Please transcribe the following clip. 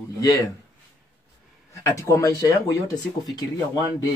Yeah. Ati kwa maisha yangu yote sikufikiria one day.